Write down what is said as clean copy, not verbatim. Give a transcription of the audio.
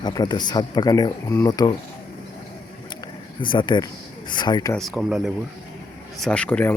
আপনাদের ছাদ বাগানে উন্নত জাতের সাইট্রাস কমলা লেবুর চাষ করে।